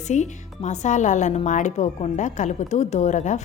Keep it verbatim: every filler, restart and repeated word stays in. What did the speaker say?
మసాలాలను మాడిపోకుండా కలుపుతూ దోరగా.